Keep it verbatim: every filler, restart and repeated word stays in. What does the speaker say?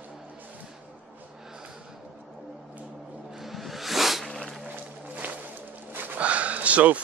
So